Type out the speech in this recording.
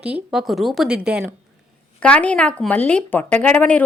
ఒక రూపుదిద్దాను. కానీ నాకు మళ్ళీ పొట్టగడవని.